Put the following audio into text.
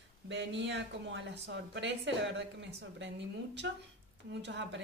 Venía como a la sorpresa, la verdad que me sorprendí mucho, muchos.